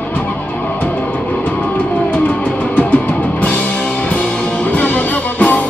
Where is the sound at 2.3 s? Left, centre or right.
Left.